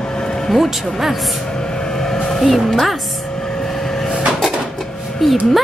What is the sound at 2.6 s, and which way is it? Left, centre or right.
Speech, centre.